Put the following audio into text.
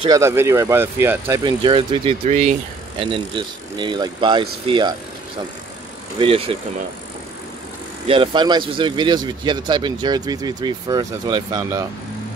Check out that video where I buy the Fiat. Type in Jared333 and then just maybe like buys Fiat or something. The video should come up. Yeah, to find my specific videos, you have to type in Jared333 first. That's what I found out.